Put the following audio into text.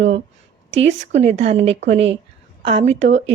తీసుకుని దానిని కొని ఆమెతో.